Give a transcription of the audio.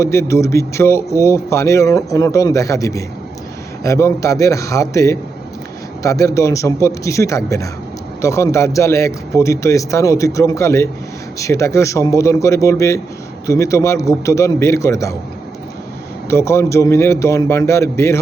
মধ্যে দুর্ভিক্ষ ও পানির অনটন দেখা দিবে এবং তাদের হাতে তাদের ধন সম্পদ কিছুই থাকবে না। তখন দাজ্জাল এক পতিত স্থান অতিক্রমকালে সেটাকেও সম্বোধন করে বলবে, তুমি তোমার গুপ্তধন বের করে দাও। তখন জমিনের ধন ভাণ্ডার বের।